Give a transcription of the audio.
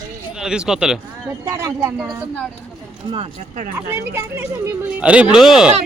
తీసుకొస్తారు. అరే ఇప్పుడు.